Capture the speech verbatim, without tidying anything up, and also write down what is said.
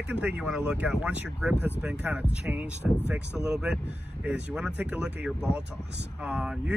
Second thing you wanna look at once your grip has been kind of changed and fixed a little bit is you wanna take a look at your ball toss. Uh,